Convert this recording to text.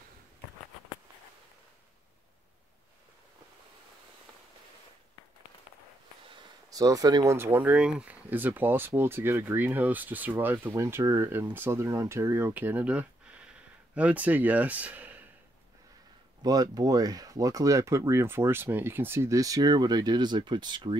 So if anyone's wondering, is it possible to get a greenhouse to survive the winter in southern Ontario, Canada? I would say yes. But boy, luckily I put reinforcement. You can see this year what I did is I put screed.